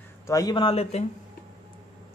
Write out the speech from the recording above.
तो आइए बना लेते हैं।